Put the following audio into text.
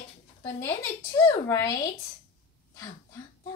Banana too, right? 다음, 다음, 다음.